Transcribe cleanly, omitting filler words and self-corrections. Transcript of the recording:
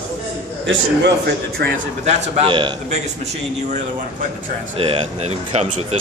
This one will fit the Transit, but that's about the biggest machine you really want to put in the Transit. Yeah, and it comes with this.